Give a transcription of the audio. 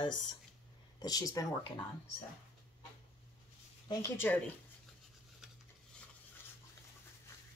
That she's been working on. So thank you, Jody.